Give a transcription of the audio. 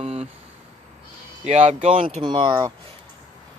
Yeah, I'm going tomorrow.